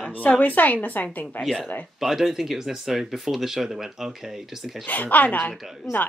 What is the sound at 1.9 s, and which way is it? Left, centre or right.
Speech, centre.